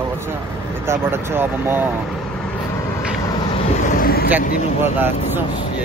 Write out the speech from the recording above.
यताबाट चाहिँ अब म च्यातिनु पर्दा जस्तो छ।